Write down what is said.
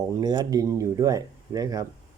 เนื้อดินอยู่ด้วยนะครับ